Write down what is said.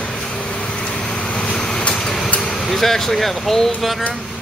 These actually have holes under them.